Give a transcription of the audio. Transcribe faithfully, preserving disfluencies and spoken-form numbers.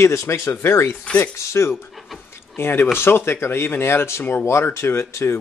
This makes a very thick soup, and it was so thick that I even added some more water to it to